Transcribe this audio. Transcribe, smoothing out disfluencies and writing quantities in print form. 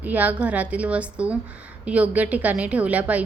या घरातील वस्तू योग्य ठिकाणी ठेवल्या पाहिजे.